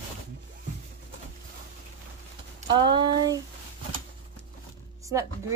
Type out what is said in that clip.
Ay. It's not green.